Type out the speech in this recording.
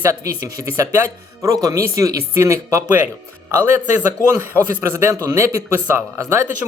6865 про комісію із цінних паперів. Але цей закон Офіс президенту не підписав. А знаєте чому?